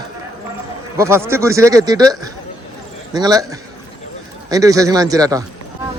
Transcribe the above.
അപ്പോൾ ഫസ്റ്റ് കുരിശിലേക്ക് എത്തിയിട്ട് നിങ്ങളെ അതിന്റെ വിശേഷങ്ങൾ കാണിച്ചു തരാം കേട്ടോ.